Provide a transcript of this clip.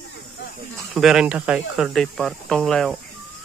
बेरायनो थाखाय खोरदै पार्क टंलायाव।